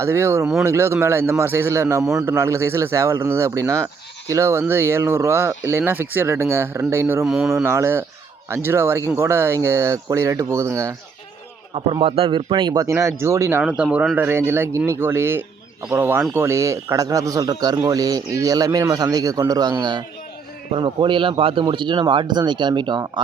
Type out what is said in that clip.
அதுவே ஒரு 3 கிலோவுக்கு மேலே இந்த மாதிரி சைஸில் நான் 3 to 4 kilo சைஸில் சேவல் இருந்தது அப்படின்னா கிலோ வந்து 700 ரூவா, இல்லைன்னா ஃபிக்ஸட் ரேட்டுங்க 2500, 3, 4, 5 ரூபா வரைக்கும் கூட இங்கே கோழி ரேட்டு போகுதுங்க. அப்புறம் பார்த்தா விற்பனைக்கு பார்த்தீங்கன்னா ஜோடி 450 ரூபான்ற ரேஞ்சில் கின்னி கோழி, அப்புறம் வான்கோழி, கடக்நாத்னு சொல்கிற கருங்கோழி, இது எல்லாமே நம்ம சந்தைக்கு கொண்டு வருவாங்கங்க. அப்புறம் நம்ம கோழியெல்லாம் பார்த்து முடிச்சுட்டு நம்ம ஆட்டு சந்தைக்கு கிளம்பிட்டோம்.